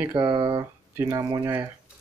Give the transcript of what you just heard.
Ini ke dinamonya ya.